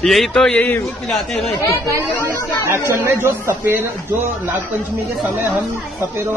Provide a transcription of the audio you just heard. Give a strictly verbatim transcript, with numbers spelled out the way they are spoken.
यही तो यही पिलाते हैं। एक्चुअल में जो सपेर जो नागपंचमी के समय हम सपेरों।